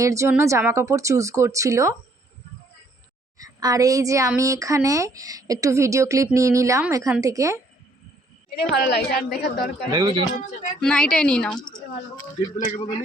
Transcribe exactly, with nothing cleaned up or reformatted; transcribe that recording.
এর জন্য জামা কাপড় চুজ করছিল। আর এই যে আমি এখানে একটু ভিডিও ক্লিপ নিয়ে নিলাম এখান থেকে। এটা ভালো লাগছে, আর দেখার দরকার দেখবে কি? না, এটাই নিয়ে নাও।